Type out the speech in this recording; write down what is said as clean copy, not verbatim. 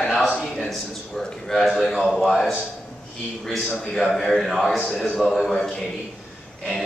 Kanowski, and since we're congratulating all the wives, he recently got married in August to his lovely wife, Katie. And